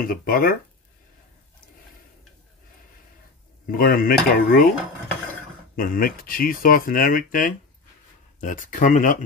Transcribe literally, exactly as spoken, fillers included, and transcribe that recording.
The butter. We're gonna make our roux. We're gonna make the cheese sauce and everything. That's coming up.